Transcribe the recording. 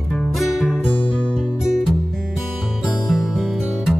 (no speech)